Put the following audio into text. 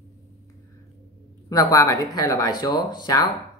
Chúng ta qua bài tiếp theo là bài số 6.